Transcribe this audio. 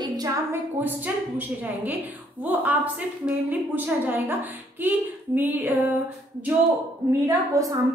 Exam में question पूछे जाएंगे वो आपसे मेनली पूछा जाएगा कि जो मीरा कोसांबी।